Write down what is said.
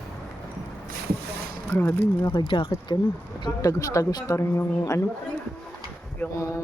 Grabe, naka-jacket ka na. Tagos-tagos pa rin yung ano, yung